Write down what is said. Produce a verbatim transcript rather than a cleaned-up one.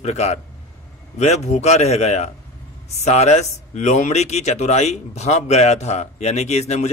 प्रकार वह भूखा रह गया। सारस लोमड़ी की चतुराई भांप गया था, यानी कि इसने मुझे।